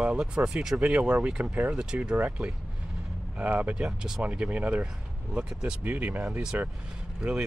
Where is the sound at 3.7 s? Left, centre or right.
Centre.